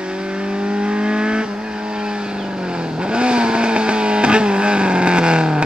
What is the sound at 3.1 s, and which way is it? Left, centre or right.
Vehicle, right.